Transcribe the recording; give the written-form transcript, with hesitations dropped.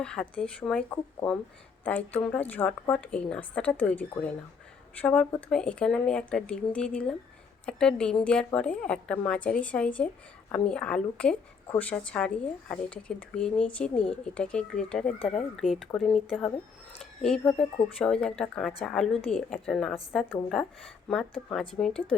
হাতে সময় খুব কম, তাই তোমরা ঝটপট এই নাস্তাটা তৈরি করে নাও। সবার প্রথমে এখানে আমি একটা ডিম দিয়ে দিলাম। একটা ডিম দেওয়ার পরে একটা মাঝারি সাইজের আমি আলুকে খোসা ছাড়িয়ে আর এটাকে ধুয়ে নিয়েছি, নিয়ে এটাকে গ্রেটারের দ্বারা গ্রেট করে নিতে হবে। এইভাবে খুব সহজে একটা কাঁচা আলু দিয়ে একটা নাস্তা তোমরা মাত্র 5 মিনিটে তৈরি।